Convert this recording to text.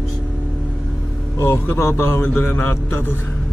Oh, katsotaan miltä ne näyttää tuota.